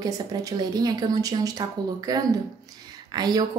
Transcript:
Essa prateleirinha que eu não tinha onde tá colocando, aí eu